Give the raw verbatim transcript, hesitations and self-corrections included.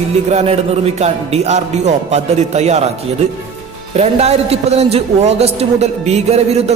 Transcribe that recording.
Chilli grenade നിർമ്മിക്കാൻ D R D O പദ്ധതി തയ്യാറാക്കിയത്. രണ്ടായിരത്തി പതിനഞ്ച് ഓഗസ്റ്റ് മുതൽ ഭീകരവിരുദ്ധ.